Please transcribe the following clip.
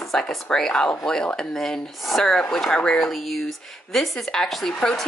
It's like a spray olive oil, and then syrup, which I rarely use. This is actually protein.